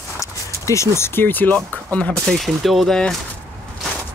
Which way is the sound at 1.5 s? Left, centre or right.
Left.